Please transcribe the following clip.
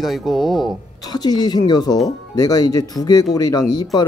이거 차질이 생겨서 내가 이제 두개골이랑 이빨을.